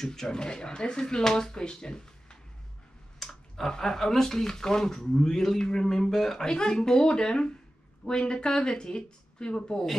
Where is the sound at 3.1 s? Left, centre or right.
Centre.